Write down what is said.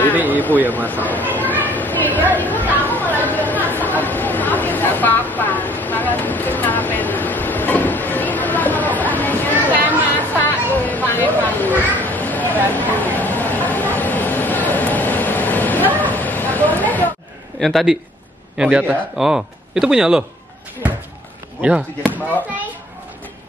Ini ibu yang masak. Iya, ibu tahu malah dia masak. Maaf ya, nggak apa-apa. Malah bikin malah penak. Saya masak wangi-wangi. Yang tadi, yang di atas. Iya. Oh, itu punya lo? Iya. Ya.